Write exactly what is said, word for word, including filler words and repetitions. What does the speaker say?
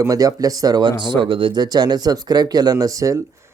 मध्ये आपल्या सर्वांचं स्वागत आहे. जर चॅनल सबस्क्राईब केला नसेल.